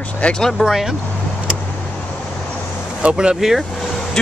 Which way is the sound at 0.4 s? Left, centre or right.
Centre.